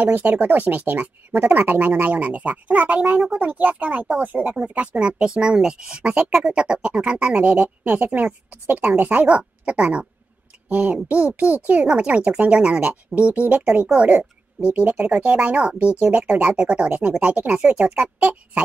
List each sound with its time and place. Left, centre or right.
0.0 s speech: right
9.3 s speech: centre
14.7 s speech: right